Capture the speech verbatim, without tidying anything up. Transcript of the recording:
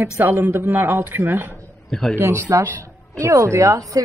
Hepsi alındı. Bunlar alt küme. Hayırlı olsun. Gençler. İyi oldu ya.